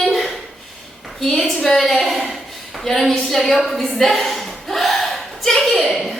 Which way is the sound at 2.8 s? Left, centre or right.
Centre.